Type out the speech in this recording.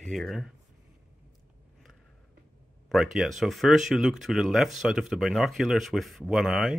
Here. Right, yeah, so first you look to the left side of the binoculars with one eye.